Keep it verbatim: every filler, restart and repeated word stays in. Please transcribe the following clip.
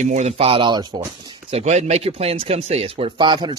More than five dollars for. So go ahead and make your plans. Come see us. We're at five hundred.